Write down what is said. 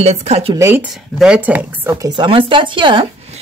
Let's calculate vertex. Okay, so I'm going to start here.